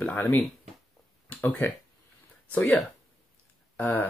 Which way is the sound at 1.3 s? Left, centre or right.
Centre.